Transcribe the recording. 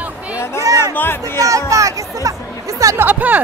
Yeah, that might be it. Bag. Is that not a purse?